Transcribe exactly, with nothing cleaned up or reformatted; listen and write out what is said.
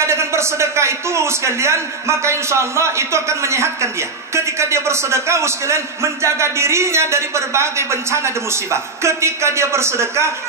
Dengan bersedekah itu, Bapak sekalian, maka insya Allah itu akan menyehatkan dia. Ketika dia bersedekah, Bapak sekalian, menjaga dirinya dari berbagai bencana dan musibah. Ketika dia bersedekah,